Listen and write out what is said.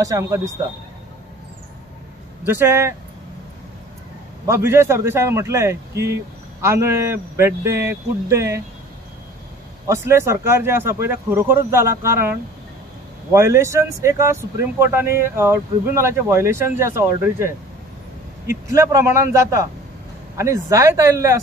अशें आमकां दिसता. जशें बाब विजय सरदेसायान म्हटलें की आंधळे, बेड्डे, कुड्डे असले सरकार जे आसा पळय ते खरोखरूच जाला, कारण वॉयलेशन्स एका सुप्रीम कोर्ट आनी ट्रिब्युनलाचे वॉयलेशन जे आसा ऑर्डरीचे इतल्या प्रमाणान जाता आनी जायत आयिल्ले आसा.